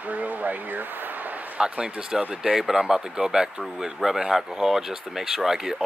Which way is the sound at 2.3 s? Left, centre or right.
Centre.